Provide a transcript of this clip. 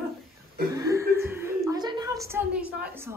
I don't know how to turn these lights on.